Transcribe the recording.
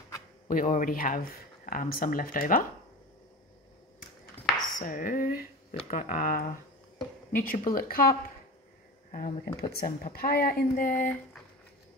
We already have some left over. So we've got our NutriBullet cup. We can put some papaya in there.